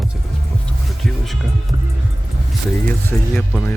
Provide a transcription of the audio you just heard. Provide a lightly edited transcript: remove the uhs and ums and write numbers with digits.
Це якраз просто крутілочка. Це є,